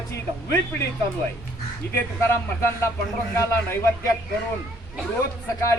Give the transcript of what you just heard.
10वी पिढी चालू आहे. इथे तुकाराम महाराजांना पांडुरंगाला नैवेद्य करून रोज सकाळी.